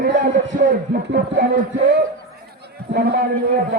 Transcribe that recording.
क्रीडा लक्ष युट्यूब चॅनलचे सन्माननीय.